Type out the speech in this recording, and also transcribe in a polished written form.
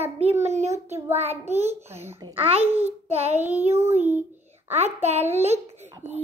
Abhimanyu Tiwari. I tell you, I tell.